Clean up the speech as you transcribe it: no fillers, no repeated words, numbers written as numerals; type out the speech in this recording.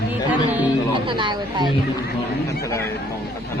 พัฒนาอุทัย ท่านทนายนงพัฒนา